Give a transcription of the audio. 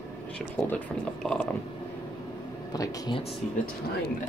I should hold it from the bottom, but I can't see the time then.